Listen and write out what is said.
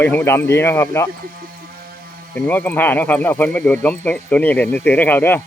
หูดำดีเนาะครับเนาะ เป็นงัวกำพร้าเนาะครับเนาะเพิ่นมาดูดนมตัวนี้เล่นซื่อๆนะครับเด้อ